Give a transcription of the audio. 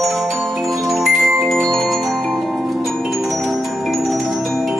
(no speech)